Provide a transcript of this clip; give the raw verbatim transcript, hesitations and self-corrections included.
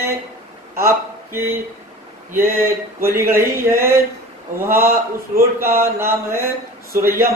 आपकी ये कोलीगढ़ी है, वहाँ उस रोड का नाम है सुरैया।